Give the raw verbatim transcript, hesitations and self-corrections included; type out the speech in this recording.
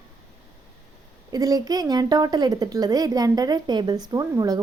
ഇതിലേക്ക് ഞാൻ ടോട്ടൽ എടുത്തിട്ടുള്ളത് രണ്ടര ടേബിൾ സ്പൂൺ മുളക്.